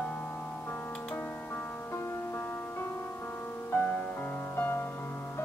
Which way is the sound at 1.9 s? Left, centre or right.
Left.